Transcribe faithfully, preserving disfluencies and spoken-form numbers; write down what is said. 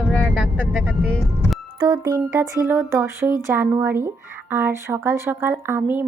আমরা ডাক্তার দেখাতে। তো দিনটা ছিল দশই জানুয়ারি, আর সকাল সকাল আমি।